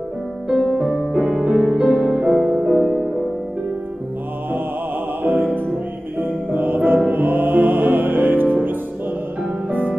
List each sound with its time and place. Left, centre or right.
0.5 s music: centre
6.1 s music: right
9.7 s music: right